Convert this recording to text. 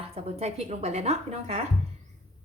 สาวบนใส่พริกลงไปแล้วเนาะพี่น้องคะ